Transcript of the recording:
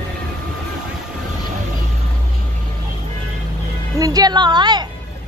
Nws ntsia los lawm.